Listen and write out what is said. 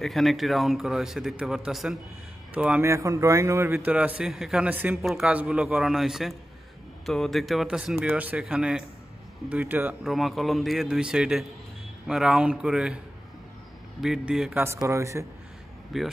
এখানে একটি রাউন্ড করা হয়েছে, দেখতে পারতেছেন। তো আমি এখন ড্রয়িং রুমের ভিতরে আছি, এখানে সিম্পল কাজগুলো করানো হয়েছে। তো দেখতে পারতেছেন ভিউয়ার্স, এখানে দুইটা রোমা কলম দিয়ে দুই সাইডে রাউন্ড করে বিট দিয়ে কাজ করা হয়েছে। ভিউয়ার্স।